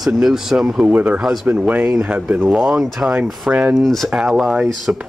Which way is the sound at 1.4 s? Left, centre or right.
Centre.